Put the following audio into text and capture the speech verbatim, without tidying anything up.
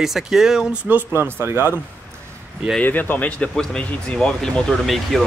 Esse aqui é um dos meus planos, tá ligado? E aí, eventualmente, depois também a gente desenvolve aquele motor do meio quilo.